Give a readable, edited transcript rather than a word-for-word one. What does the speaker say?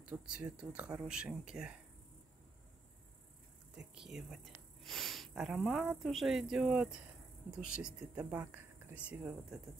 Тут цветут хорошенькие. Такие вот. Аромат уже идет. Душистый табак. Красивый вот этот.